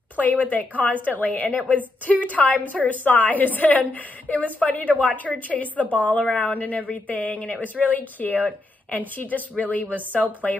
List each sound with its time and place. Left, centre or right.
0.2 s a woman's voice: left